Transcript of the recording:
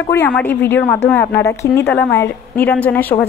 করি আমার এই ভিডিওর মাধ্যমে আপনারা খিন্নিতলা মায়ের নিরঞ্জনের শোভা।